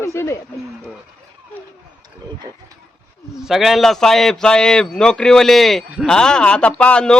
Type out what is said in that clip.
सगळ्यांना साहेब साहेब नोकरीवाले. हा, आता पहा.